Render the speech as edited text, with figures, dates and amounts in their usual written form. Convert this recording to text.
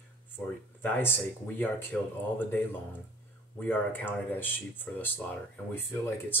For thy sake we are killed all the day long. We are accounted as sheep for the slaughter. And we feel like it's